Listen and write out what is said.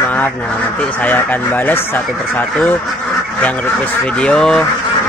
Maaf. Nah, nanti saya akan balas satu persatu yang request video.